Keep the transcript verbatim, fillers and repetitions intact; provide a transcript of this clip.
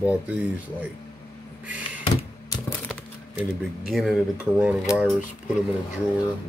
Bought these like in the beginning of the coronavirus, put them in a drawer.